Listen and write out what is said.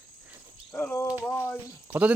Hello ভাই। কতদিন?